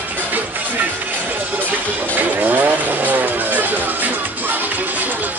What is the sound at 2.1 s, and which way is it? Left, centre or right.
Vehicle, right.